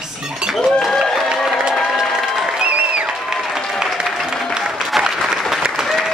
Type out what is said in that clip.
Garcia.